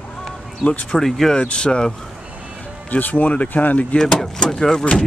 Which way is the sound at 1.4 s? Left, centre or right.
Left.